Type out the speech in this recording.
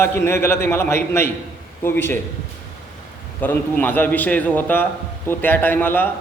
की न गेला ते मला माहीत नाही तो विषय, परंतु माझा विषय जो होता तो त्या टायमाला.